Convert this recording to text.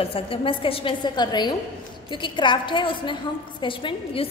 कर सकते हो। मैं स्केच पेन से कर रही हूँ क्योंकि क्राफ्ट है, उसमें हम sketch pen use.